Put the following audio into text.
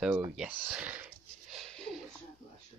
So, yes.